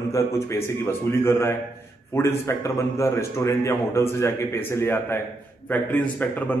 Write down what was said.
बनकर कुछ पैसे की वसूली कर रहा है, फूड इंस्पेक्टर बनकर रेस्टोरेंट या होटल से जाके पैसे ले आता है, फैक्ट्री इंस्पेक्टर।